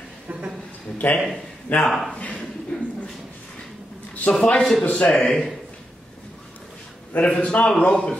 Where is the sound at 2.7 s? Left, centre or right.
Centre.